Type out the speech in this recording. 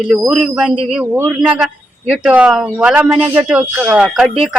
ಇಲ್ಲಿ ಊರಿಗೆ ಬಂದೀವಿ. ಊರ್ನಾಗ ಇಟ್ಟು ಹೊಲ ಮನೆಗೆ ಇಟ್ಟು ಕಡ್ಡಿ.